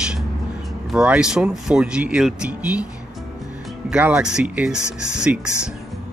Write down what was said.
Verizon 4G LTE Galaxy S6.